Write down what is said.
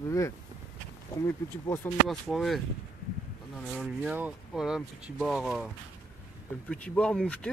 Bébé, premier petit poisson de la soirée. Dans la lumière, voilà un petit bar moucheté.